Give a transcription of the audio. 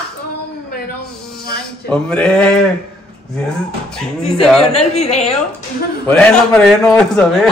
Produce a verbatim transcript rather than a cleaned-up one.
Hombre, no manches. Hombre. Si es Sí se vio en el video. Por eso, pero yo no voy a saber.